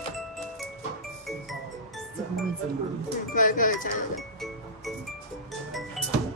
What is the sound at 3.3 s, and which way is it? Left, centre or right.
Speech, left.